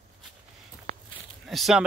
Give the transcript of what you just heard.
Some